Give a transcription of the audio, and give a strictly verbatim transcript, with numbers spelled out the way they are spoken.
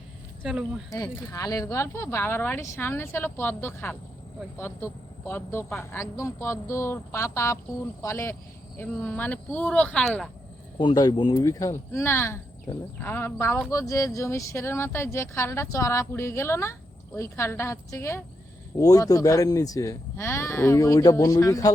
চলো মা। এই খালের গল্প, বাবার বাড়ির সামনে ছিল পদ্ম খাল, ওই পদ্ম পদ্ম পা- একদম পদ্ম পাতা ফুল ফলে এম, মানে পুরো খালটা। কোনটা, ওই বনবিবি খাল? না। তাহলে? আমার বাবাকে যে জমির সেরের মাথায় যে খালটা চড়া পুড়ে গেল না, ওই খালটা হচ্ছে গিয়ে পদ্ম ওই তো বেড়ের নিচে। হ্যাঁ। ওই ওইটা বনবিবি খাল।